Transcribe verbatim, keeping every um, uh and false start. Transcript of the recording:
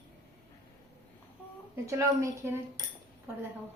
তো চলো মেয়ে খেয়ে নে, পরে দেখাবো।